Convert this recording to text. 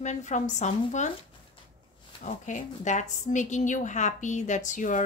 From someone, okay, that's making you happy, that's your